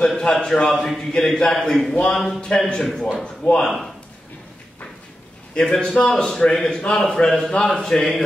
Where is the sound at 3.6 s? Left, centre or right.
Centre.